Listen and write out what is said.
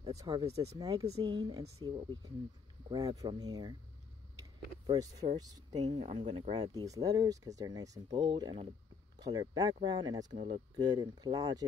Let's harvest this magazine and see what we can grab from here. First thing, I'm going to grab these letters because they're nice and bold and on the colored background, and that's going to look good in collages.